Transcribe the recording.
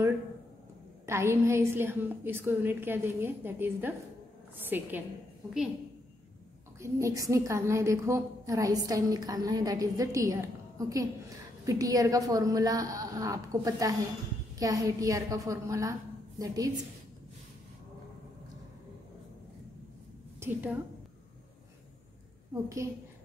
Time है इसलिए हम इसको यूनिट क्या देंगे, that is the second. Okay, next निकालना है, देखो राइज टाइम निकालना है, that is the TR. Okay, अभी TR का फॉर्मूला आपको पता है क्या है, TR का formula, that is theta. Okay.